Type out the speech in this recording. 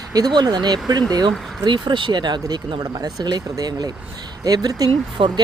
ഇതുപോലെ തന്നെ എപ്പോഴും ദൈവം റീഫ്രഷ് ചെയ്യാൻ ആഗ്രഹിക്കും നമ്മുടെ മനസ്സുകളെ, ഹൃദയങ്ങളെ. Everything forget.